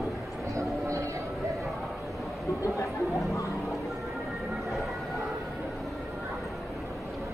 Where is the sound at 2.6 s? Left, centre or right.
Left.